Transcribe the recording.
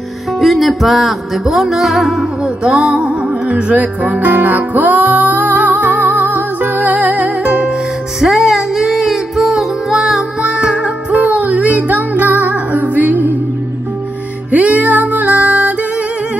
Une part de bonheur dont je connais la cause. C'est lui pour moi, moi pour lui dans la vie. Il me l'a dit.